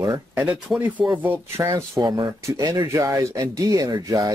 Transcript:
and a 24-volt transformer to energize and de-energize.